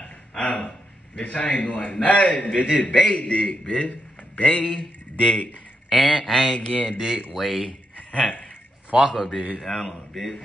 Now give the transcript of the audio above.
I don't know. Bitch, I ain't doing nothing, bitch. It's bay dick, bitch. Bay dick. And I ain't getting dick way. Fuck a bitch. I don't know, bitch.